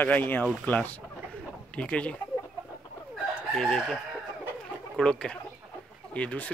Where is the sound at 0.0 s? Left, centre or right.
Left.